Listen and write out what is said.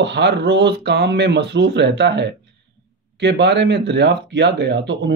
हर रोज़ काम में मसरूफ़ रहता है, के बारे में दरियाफ़्त किया गया तो।